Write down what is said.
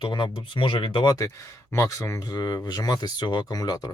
Вона зможе віддавати максимум, вижимати з цього акумулятора.